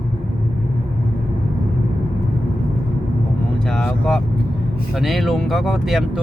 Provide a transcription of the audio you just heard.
6 โมงเช้าก็ ตอนนี้ลุงเขาก็เตรียมตัว